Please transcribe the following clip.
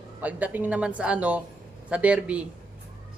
Pagdating naman sa ano, sa derby,